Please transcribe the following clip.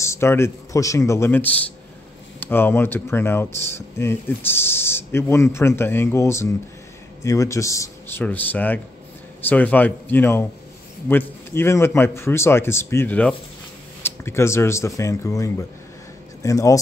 Started pushing the limits. I wanted to print out. It wouldn't print the angles and it would just sort of sag. So if I, you know, even with my Prusa, I could speed it up because there's the fan cooling, but and also.